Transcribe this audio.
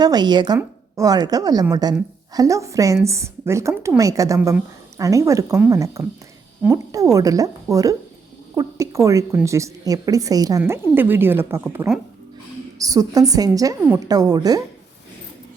வையகம், வாழ்க வளமுடன். Hello friends, welcome to my Kadambam. அனைவருக்கும் வணக்கம். முட்டை ஓடில் ஒரு குட்டி கோழி குஞ்சு எப்படி செய்யலான்னு தான் இந்த வீடியோவில் பார்க்க போகிறோம். சுத்தம் செஞ்ச முட்டை ஓடு.